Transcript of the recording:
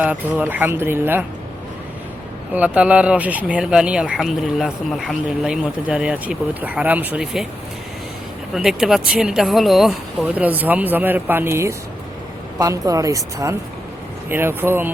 আলহামদুলিল্লাহ, আল্লাহ তাআলার অশেষ মেহেরবানি, আলহামদুলিল্লাহ আলহামদুলিল্লাহ। এই মুহূর্তে দাঁড়িয়ে আছি পবিত্র হারাম শরীফে। আপনারা দেখতে পাচ্ছেন এটা হলো পবিত্র জমজমের পানির পান করার স্থান। এরকম।